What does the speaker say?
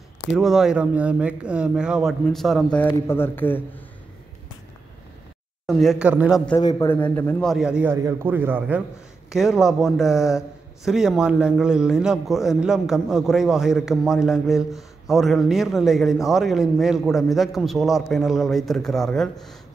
20,000 megawatt மின்சாரம் தயாரிப்பதற்கு acre நிலம் தேவைப்படும் என்று மின்வாரிய அதிகாரிகள் கூறுகிறார்கள். கேரளா போன்ற சிறிய மாநிலங்களில் நிலம் குறைவாக இருக்கும் மாநிலங்களில் அவர்கள் நீர்நிலைகளின் ஆறுகளின் மேல் கூட மிதக்கும் சோலார் பேனல்கள் வைத்திருக்கிறார்கள்.